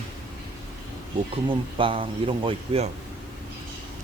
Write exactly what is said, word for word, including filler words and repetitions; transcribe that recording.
뭐 금은방 이런 거 있고요.